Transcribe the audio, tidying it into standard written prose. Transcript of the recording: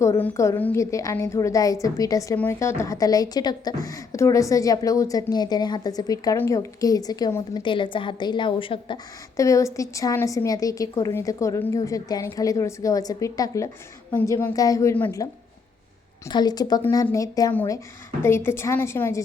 करून करून घेते. आणि थोडं डाळीचं पीठ असल्यामुळे काय होतं, हातालाही चिटकतं. थोडंसं जे आपलं उचटणी आहे त्याने हाताचं पीठ काढून घ्यायचं किंवा मग तुम्ही तेलाचा हातही लावू शकता. तर व्यवस्थित छान असं मी आता एक एक करून इथं करून घेऊ शकते. आणि खाली थोडंसं गव्हाचं पीठ टाकलं म्हणजे मग काय होईल म्हटलं, खाली चिपकणार नाही त्यामुळे. तर इथं छान असे माझे.